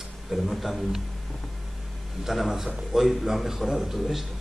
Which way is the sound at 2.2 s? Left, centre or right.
Centre.